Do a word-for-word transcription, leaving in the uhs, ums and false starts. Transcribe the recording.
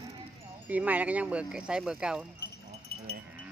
ปีใหม่แล้วก็ยังเบอร์ใช้เบอร์เก่า อ๋อนี่ไง